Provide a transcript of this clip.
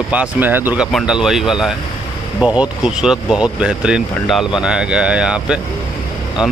पास में है दुर्गा पंडाल, वही वाला है। बहुत खूबसूरत, बहुत बेहतरीन पंडाल बनाया गया है यहाँ पे।